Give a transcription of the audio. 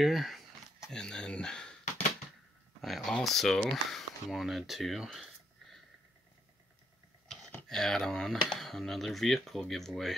Here, and then I also wanted to add on another vehicle giveaway.